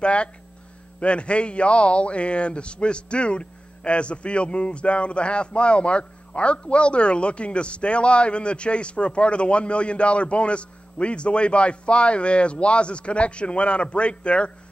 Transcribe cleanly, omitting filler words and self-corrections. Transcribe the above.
Back. Then Hey Y'all and Swiss Dude as the field moves down to the half-mile mark. Arc Welder looking to stay alive in the chase for a part of the $1 million bonus. Leads the way by 5 as Waz's Connection went on a break there.